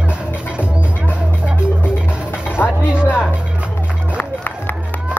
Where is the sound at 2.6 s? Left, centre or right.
Left.